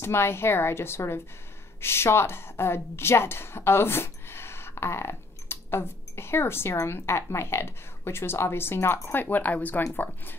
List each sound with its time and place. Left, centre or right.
0.0 s a woman's voice: left
9.1 s speech: left